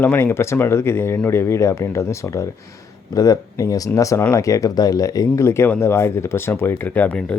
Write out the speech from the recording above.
இல்லாமல் நீங்கள் பிரச்சனை பண்ணுறதுக்கு இது என்னுடைய வீடு அப்படின்றதையும் சொல்கிறாரு. பிரதர், நீங்கள் என்ன சொன்னாலும் நான் கேட்குறதா இல்லை, எங்களுக்கே வந்து 1008 பிரச்சனை போயிட்டுருக்கு அப்படின்றது.